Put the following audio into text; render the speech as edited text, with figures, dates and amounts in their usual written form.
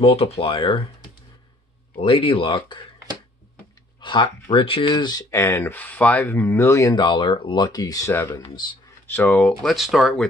Multiplier, Lady Luck, Hot Riches, and $5 million Lucky Sevens. So let's start with